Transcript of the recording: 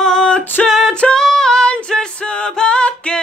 주저앉을 수밖에.